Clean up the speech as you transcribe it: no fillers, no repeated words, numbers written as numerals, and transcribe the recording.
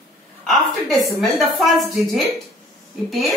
After decimal, the first digit, it is